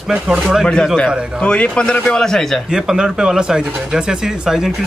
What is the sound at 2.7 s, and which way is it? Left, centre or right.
Speech, centre.